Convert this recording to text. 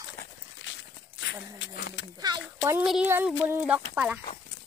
1 million bundok. 1 million bundok pala.